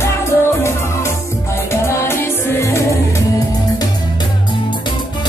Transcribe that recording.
Ay.